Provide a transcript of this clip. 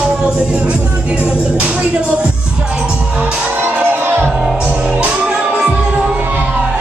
And the twisting of the freedom of the strike. When I was little.